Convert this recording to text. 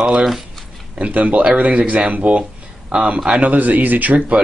Collar and thimble, everything's examinable. I know this is an easy trick, but